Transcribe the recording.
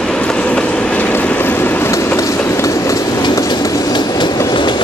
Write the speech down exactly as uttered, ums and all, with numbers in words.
(no speech)